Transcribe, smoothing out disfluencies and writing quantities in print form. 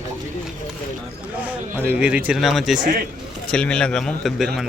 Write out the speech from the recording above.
మరి వీరి చిరునామా వచ్చేసి చెల్మిల్ల గ్రామం, పెబ్బేరు మండలం.